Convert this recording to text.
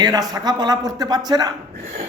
মেয়েরা শাখা পলা পড়তে পারছে না।